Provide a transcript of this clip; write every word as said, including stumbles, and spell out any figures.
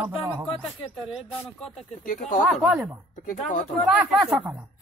दान कत के तरे दान कत के। के के कहत का कह लेबा? तो के के कहत? तू का कह सकला?